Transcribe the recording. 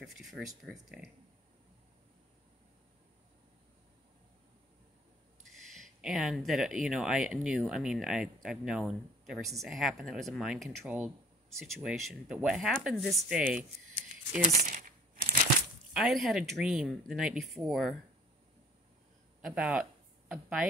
51st birthday. And that, you know, I knew, I mean, I've known ever since it happened that it was a mind-controlled situation. But what happened this day is I had had a dream the night before about a bike.